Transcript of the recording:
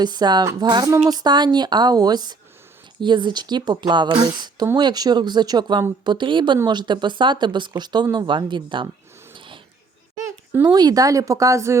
В гарному стані, а ось язички поплавились. Тому, якщо рюкзачок вам потрібен, можете писати, безкоштовно вам віддам. Ну і далі показую.